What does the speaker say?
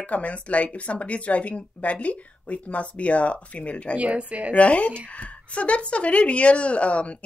Comments like if somebody is driving badly, it must be a female driver. Yes. Right? So that's a very real.